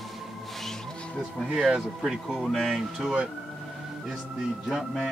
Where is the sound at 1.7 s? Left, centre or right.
Centre.